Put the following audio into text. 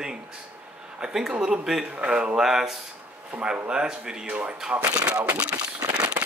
Things. I think a little bit for my last video, I talked about, whoops,